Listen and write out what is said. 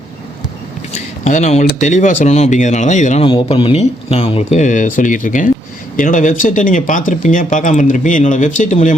அதை நான் உங்கள்கிட்ட தெளிவாக சொல்லணும் அப்படிங்கிறதுனால தான் இதெல்லாம் நான் ஓப்பன் பண்ணி நான் உங்களுக்கு சொல்லிக்கிட்டு இருக்கேன். என்னோடய வெப்சைட்டை நீங்கள் பார்த்துருப்பீங்க, பார்க்காம இருந்திருப்பீங்க. என்னோடய வெப்சைட் மூலியமாக.